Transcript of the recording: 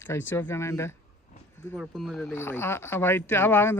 കഴിച്ചു നോക്കാണ് അതിന്റെ. ഇത് കുഴപ്പമൊന്നുമില്ലല്ലോ ഈ വൈറ്റ് ആ ഭാഗം.